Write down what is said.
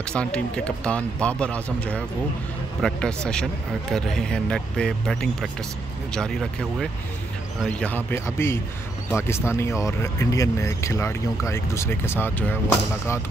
Pakistan team के कप्तान बाबर आज़म जो है वो प्रैक्टिस सेशन कर रहे हैं, नेट पे बैटिंग प्रैक्टिस जारी रखे हुए। यहाँ पे अभी पाकिस्तानी और इंडियन खिलाड़ियों का एक दूसरे के साथ जो है वो मुलाकात।